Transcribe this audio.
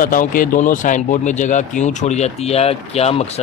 बताऊँ कि दोनों साइन बोर्ड में जगह क्यों छोड़ी जाती है, क्या मकसद।